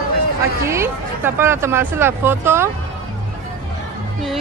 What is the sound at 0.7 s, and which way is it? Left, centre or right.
Speech, centre.